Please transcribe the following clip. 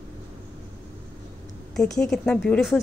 देखिए कितना ब्यूटीफुल।